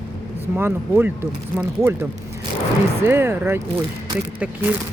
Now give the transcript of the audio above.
З мангольдом. Фрізе, ой, такі.